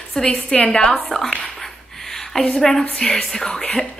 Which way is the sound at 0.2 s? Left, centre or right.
Centre.